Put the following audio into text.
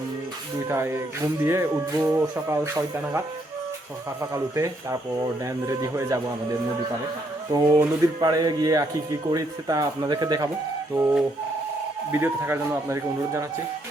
2টায় ঘুম দিয়ে উঠবো সকাল 6টা নাগাদ। সকাল সকাল উঠে তারপর দেন রেডি হয়ে যাব আমাদের নদী পাড়ে। তো নদীর পাড়ে গিয়ে কী কী করি সেটা আপনাদেরকে দেখাবো। তো ভিডিওতে থাকার জন্য আপনাদেরকে অনুরোধ জানাচ্ছি।